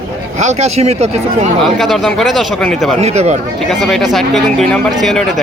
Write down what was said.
হালকা সীমিত কিছু কম হবে। হালকা দরদাম করে দর্শকরা নিতে পারবে। নিতে পারবে। ঠিক আছে ভাই, এটা সাইড করে দিন, 2 নাম্বার সিরিয়াল এটা।